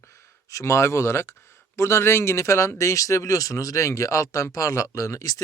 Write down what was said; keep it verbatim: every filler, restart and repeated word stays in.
Şu mavi olarak. Buradan rengini falan değiştirebiliyorsunuz. Rengi, alttan parlaklığını.